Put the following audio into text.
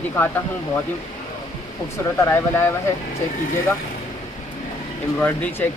दिखाता हूँ, बहुत ही खूबसूरत अराइवल आया हुआ है, चेक कीजिएगा, एम्ब्रॉयडरी चेक।